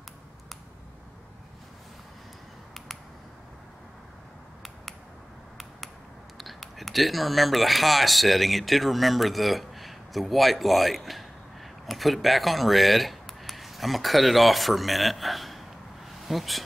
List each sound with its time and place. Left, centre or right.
6.3 s speech: centre